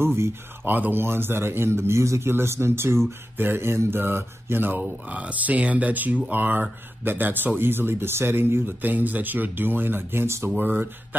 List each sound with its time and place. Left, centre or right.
0.0 s a man's voice: right
10.6 s speech: right